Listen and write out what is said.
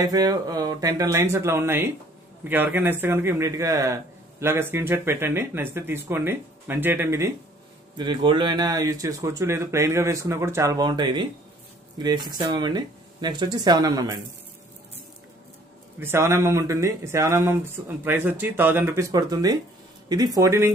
5 5 10 10 lines అట్లా ఉన్నాయి. మీకు ఎవరికైనా నచ్చితే కనుక ఇమీడియట్ గా ఇలాగ స్క్రీన్ షాట్ పెట్టండి, నచ్చితే తీసుకోండి. మంచి ఐటమ్ ఇది. ఇది గోల్డ్ లో అయినా యూజ్ చేసుకోవచ్చు, లేదు ప్లెయిన్ గా వేసుకున్నా కూడా చాలా బాగుంటాయి ఇది. ఇది 6 mm అండి. నెక్స్ట్ వచ్చి 7 mm అండి. ఇది 7 mm ఉంటుంది. 7 mm ప్రైస్ వచ్చి 1000 రూపీస్ పడుతుంది. ఇది 14.